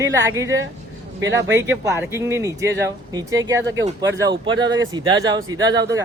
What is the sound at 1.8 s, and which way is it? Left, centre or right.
Speech, centre.